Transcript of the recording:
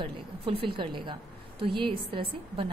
कर लेगा, फुलफिल कर लेगा। तो ये इस तरह से बना।